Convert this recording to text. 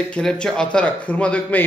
Kelepçe atarak kırma dökme.